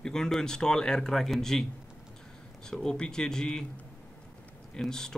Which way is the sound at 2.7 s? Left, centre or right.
Centre.